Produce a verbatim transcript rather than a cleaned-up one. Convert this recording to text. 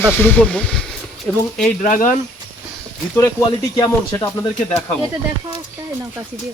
শুরু করব এবং এই ড্রাগন ভিতরে কোয়ালিটি কেমন সেটা আপনাদেরকে দেখাবো। এটা দেখো একটা, নাও কাছে দিয়ে।